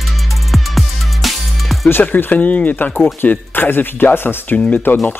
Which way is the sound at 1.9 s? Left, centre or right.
Left.